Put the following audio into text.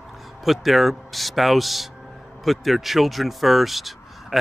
Put their spouse, put their children first.